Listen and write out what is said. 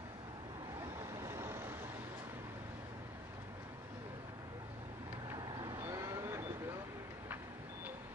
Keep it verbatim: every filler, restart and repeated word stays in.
(no speech)